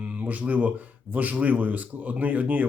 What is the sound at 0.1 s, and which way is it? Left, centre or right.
Speech, right.